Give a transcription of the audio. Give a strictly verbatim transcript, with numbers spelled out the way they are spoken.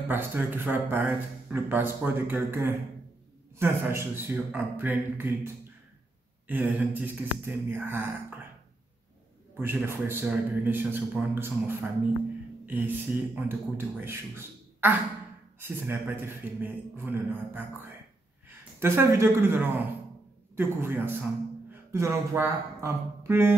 Un pasteur qui fait apparaître le passeport de quelqu'un dans sa chaussure en plein culte. Et les gens disent que c'était un miracle. Bonjour les frères et sœurs, bienvenue sur ce point, nous sommes en famille et ici on découvre de vraies choses. Ah! Si ce n'avait pas été filmé, vous ne l'aurez pas cru. Dans cette vidéo que nous allons découvrir ensemble, nous allons voir en plein